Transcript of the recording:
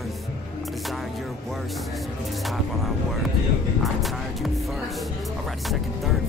I desire your worst, so you can just hide while I work. I ain't tired, you first. I write a second, third.